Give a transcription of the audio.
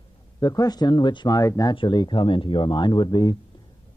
The question which might naturally come into your mind would be,